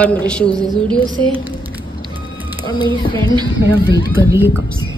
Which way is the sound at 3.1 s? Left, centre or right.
Centre.